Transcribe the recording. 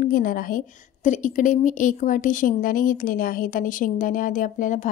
घेणार आहे. तर इकडे मी एक वाटी शेंगदाणे घेतलेले आहेत आणि शेंगदाणे आधी आपल्याला.